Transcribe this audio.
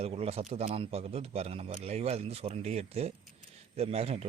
அதுக்குள்ள சத்து தானான்னு பார்க்குறது பாருங்கள். நம்ம லைவாக அதுலேருந்து சுரண்டி எடுத்து இதை மேக்னெட்.